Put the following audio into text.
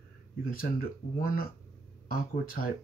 You can send one Aqua type